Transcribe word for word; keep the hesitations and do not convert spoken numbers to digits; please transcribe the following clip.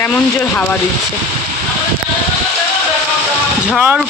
কেমন জোর হাওয়া দিচ্ছে, ঝড়।